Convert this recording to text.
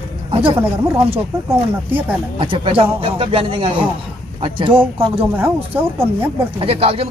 मुजफ्फरनगर में राम चौक पर कांवड़ नापती है पहले। अच्छा, पहले तब जाने देंगे आगे। हाँ। अच्छा, जो कागजों में है उससे और कमी है बढ़ती। अच्छा, कागजों में।